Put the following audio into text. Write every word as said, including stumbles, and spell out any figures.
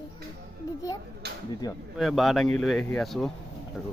দ্বিতীয়। দ্বিতীয়ত। এই বাঁহ দাঙি লৈ আহি আছোঁ। আৰু।